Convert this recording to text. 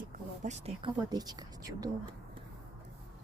Бачите, яка водичка чудова.